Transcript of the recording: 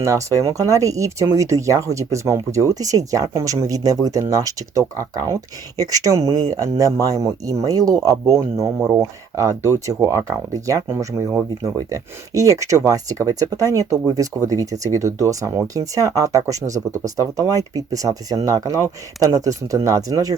На своєму каналі, і в цьому відео я хотів би з вами поділитися, як ми можемо відновити наш TikTok аккаунт, якщо ми не маємо імейлу або номеру до цього аккаунту, як ми можемо його відновити. І якщо вас цікавить це питання, то обов'язково дивіться це відео до самого кінця, а також не забудьте поставити лайк, підписатися на канал та натиснути на дзвіночок.